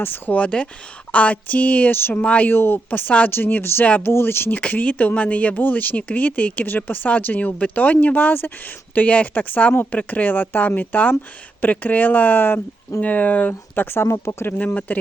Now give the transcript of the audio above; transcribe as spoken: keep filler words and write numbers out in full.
Сходи. А ті, що маю посаджені вже вуличні квіти, у мене є вуличні квіти, які вже посаджені у бетонні вази, то я їх так само прикрила там і там, прикрила е, так само покривним матеріалом.